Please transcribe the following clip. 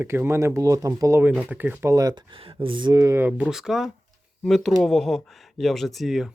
В мене було там половина таких палет з бруска метрового. Я вже ці.